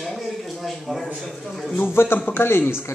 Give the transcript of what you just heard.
Америке, значит, моральный авторитет. Ну, в этом поколении, скорее.